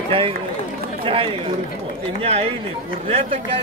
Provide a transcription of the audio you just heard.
Τη μια είναι κουρνέτα και.